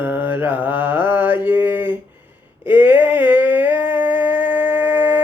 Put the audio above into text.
રાયે એ.